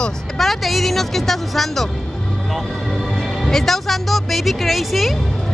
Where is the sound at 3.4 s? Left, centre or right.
Centre.